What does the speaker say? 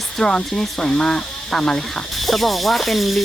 Restaurant ที่นี่สวยมากตามมาเลยค่ะ จะบอกว่าเป็น